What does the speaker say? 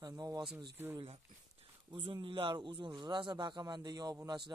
Novvosimizni ko'ringlar. Uzunliklari uzun, rosa baqaman degan obunachilar.